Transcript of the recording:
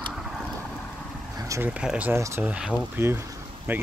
Treasure Pet is there to help you make